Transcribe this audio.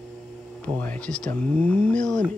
Boy, just a millimeter.